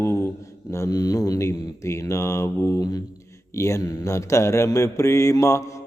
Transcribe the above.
నన్ను నింపినావు. ఎన్న తరమి ప్రేమ.